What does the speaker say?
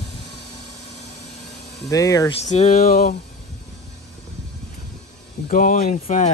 They are still going fast.